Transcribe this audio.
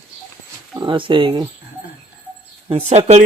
असं आहे का? आणि सकाळी.